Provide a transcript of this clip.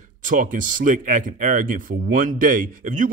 Talking slick, acting arrogant for one day. If you